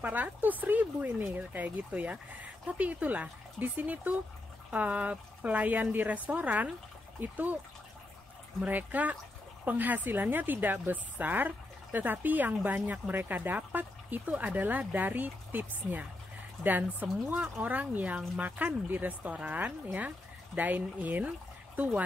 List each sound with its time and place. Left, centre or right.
0.0 s a woman's voice: right
8.6 s a woman's voice: right
13.1 s a woman's voice: right